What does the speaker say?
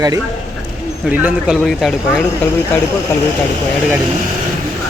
ಗಾಡಿ ನೋಡಿ, ಇಲ್ಲೊಂದು ಕಲಬುರಗಿ ತಾಡುಪ, ಎರಡು ಕಲಬುರಗಿ ತಾಡುಪ, ಕಲಬುರಗಿ ತಾಡುಪ, ಎರಡು ಗಾಡಿನೂ.